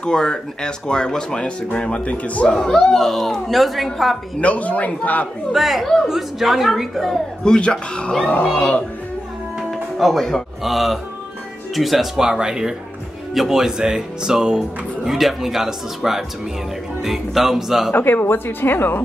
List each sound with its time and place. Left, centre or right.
0.0 s a man's voice: centre
2.5 s a woman's voice: centre
4.4 s a man's voice: left
5.5 s a woman's voice: centre
7.4 s speech: centre
8.3 s a man's voice: left
9.9 s a woman's voice: centre
17.9 s speech: left